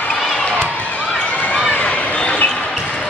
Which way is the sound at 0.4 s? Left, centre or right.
Left.